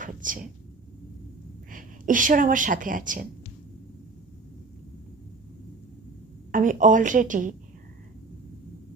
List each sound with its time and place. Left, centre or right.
0.0 s a sound: right
1.7 s a woman's voice: right
6.5 s a woman's voice: right